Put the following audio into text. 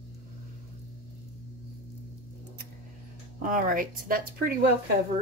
All right, so that's pretty well covered.